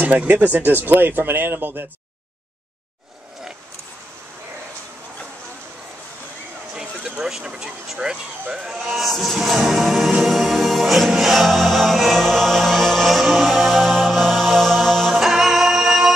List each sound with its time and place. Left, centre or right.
0.1 s speech: right
6.7 s a sound: centre
7.2 s speech: centre
8.7 s music: centre
15.1 s music: centre